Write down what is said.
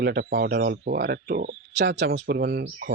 একটা পাউডার অল্প, আর একটু চা চামচ পরিমাণ।